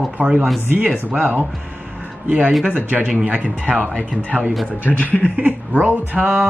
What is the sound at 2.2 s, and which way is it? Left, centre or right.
Speech, right.